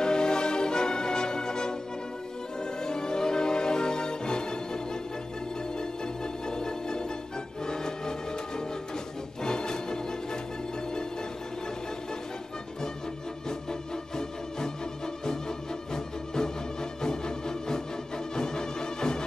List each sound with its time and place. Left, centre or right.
0.0 s music: left
2.8 s music: left
6.4 s music: left
9.4 s music: left
13.5 s music: left
17.0 s music: left